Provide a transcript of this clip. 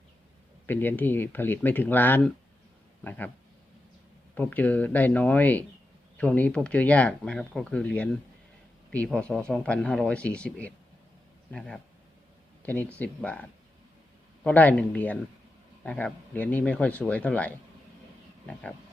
เป็นเหรียญที่ผลิตไม่ถึงล้าน นะครับ พบเจอได้น้อย ช่วงนี้พบเจอยากนะครับ ก็คือเหรียญ ปีพศ 2541 นะครับ ชนิด 10 บาท ก็ได้1เหรียญ นะครับ เหรียญนี้ไม่ค่อยสวยเท่าไหร่ นะครับ